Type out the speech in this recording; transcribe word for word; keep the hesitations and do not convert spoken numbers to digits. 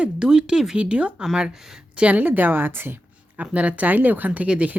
দুইটি ভিডিও আমার চ্যানেলে দেওয়া আছে, আপনারা চাইলে ওখান থেকে দেখে।